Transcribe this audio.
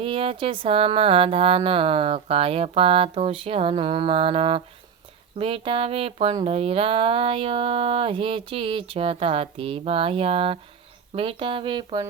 याचे समाधान काय पाहतोषी हनुमान. भेटावे पंढरीराय हेची इच्छा ती बाह्या. भेटावे.